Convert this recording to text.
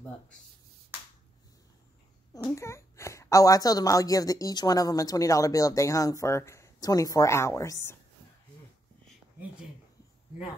Bucks. Okay. Oh, I told them I'll give each one of them a $20 bill if they hung for 24 hours. No.